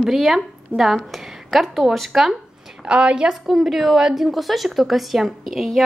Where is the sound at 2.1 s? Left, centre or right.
Centre.